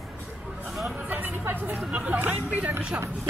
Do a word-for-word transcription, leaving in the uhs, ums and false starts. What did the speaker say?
Aber in die falsche Richtung. Aber keinen Meter geschafft.